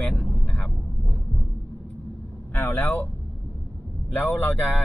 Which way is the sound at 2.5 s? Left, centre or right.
Left.